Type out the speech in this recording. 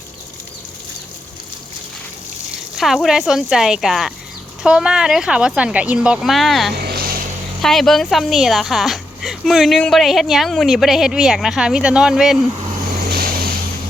ค่ะผู้ใดสนใจกะโทรมาเด้อค่ะว่าสั่นกะ inbox มา ถ้าให้เบิ่งซ้ำนี่ล่ะค่ะ มื้อหนึงบ่ได้เฮ็ดหยังมื้อนี้บ่ได้เฮ็ดเวียกนะคะ มีแต่นอนเว้น